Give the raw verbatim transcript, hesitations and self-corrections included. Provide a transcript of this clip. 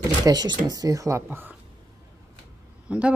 Притащишь на своих лапах. Ну, давай.